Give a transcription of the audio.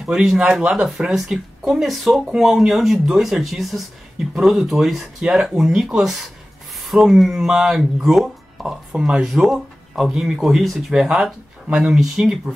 Originário lá da França, que começou com a união de dois artistas e produtores, que era o Nicolas Fromageau, alguém me corrige se eu estiver errado, mas não me xingue, por